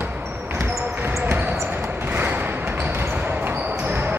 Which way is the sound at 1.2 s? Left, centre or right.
Right.